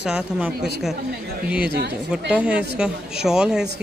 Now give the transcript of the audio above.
साथ हम आपको इसका ये दीजिए दुपट्टा है, इसका शॉल है इसकी।